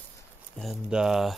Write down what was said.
And